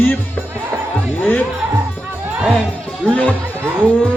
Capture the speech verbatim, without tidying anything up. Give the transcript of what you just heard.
บ ถีบ แทงหลุดโอ้